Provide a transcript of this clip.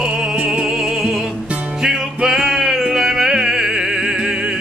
Più bella 'e me.